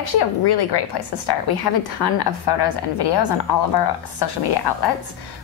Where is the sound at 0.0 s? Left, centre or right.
Left.